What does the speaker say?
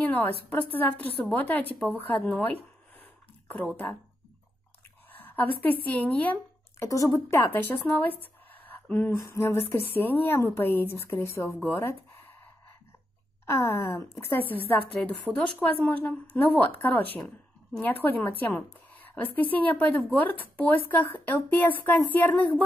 Новость. Просто завтра суббота, типа выходной. Круто. А воскресенье, это уже будет пятая сейчас новость. В воскресенье мы поедем, скорее всего, в город. Кстати, завтра иду в художку, возможно. Ну вот, короче, не отходим от темы. В воскресенье я пойду в город в поисках ЛПС в консервных.